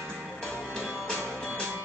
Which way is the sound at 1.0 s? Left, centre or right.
Centre.